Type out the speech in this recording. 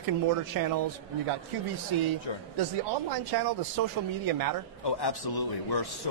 And mortar channels, and you got QVC. Sure. Does the online channel, does social media matter? Oh, absolutely. We're so